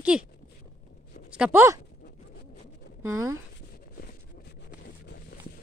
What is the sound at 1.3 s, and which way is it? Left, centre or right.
Speech, centre.